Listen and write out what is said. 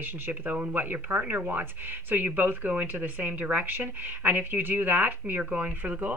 Relationship though, and what your partner wants, so you both go into the same direction. And if you do that, you're going for the goal.